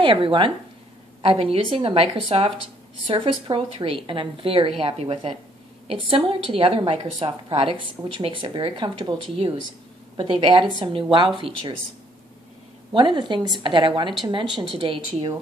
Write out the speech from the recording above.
Hi everyone, I've been using the Microsoft Surface Pro 3 and I'm very happy with it. It's similar to the other Microsoft products, which makes it very comfortable to use, but they've added some new wow features. One of the things that I wanted to mention today to you